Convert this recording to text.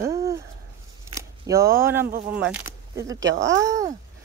연한 부분만 뜯을게요. 아.